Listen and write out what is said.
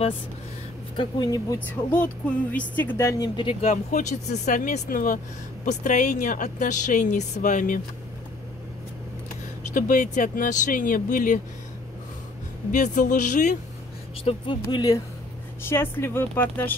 Вас в какую-нибудь лодку и увести к дальним берегам. Хочется совместного построения отношений с вами. Чтобы эти отношения были без лжи, чтобы вы были счастливы по отношению.